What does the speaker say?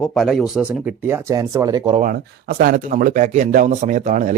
പല യൂസേഴ്സിനും കിട്ടിയ ചാൻസ് വളരെ കുറവാണ്. ആ സ്ഥാനത്ത് നമ്മൾ പാക്ക് എൻഡ് ആവുന്ന സമയത്താണ്.